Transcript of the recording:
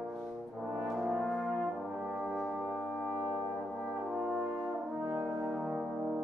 (no speech)